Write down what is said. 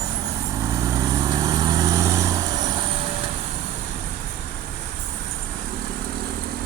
(no speech)